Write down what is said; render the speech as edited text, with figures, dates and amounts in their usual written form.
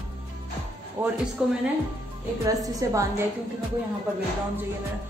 और इसको मैंने एक रस्सी से बांध दिया क्योंकि मेरे को यहाँ पर बैकग्राउंड चाहिए मेरा।